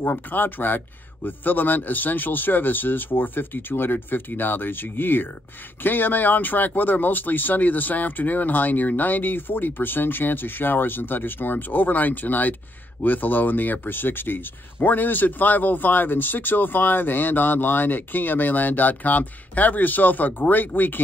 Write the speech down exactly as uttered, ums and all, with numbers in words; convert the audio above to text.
Contract with Filament Essential Services for five thousand two hundred fifty dollars a year. K M A on track weather, mostly sunny this afternoon, high near ninety, forty percent chance of showers and thunderstorms overnight tonight with a low in the upper sixties. More news at five oh five and six oh five and online at K M A land dot com. Have yourself a great weekend.